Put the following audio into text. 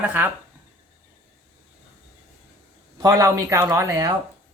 นะครับ พอเรามีกาวร้อนแล้ว